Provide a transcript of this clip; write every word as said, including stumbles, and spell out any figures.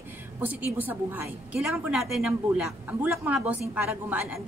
Positibo sa buhay. Kailangan po natin ng bulak. Ang bulak, mga bossing, para gumaan ang